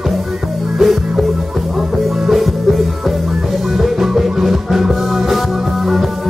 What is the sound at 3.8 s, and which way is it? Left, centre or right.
Music, centre.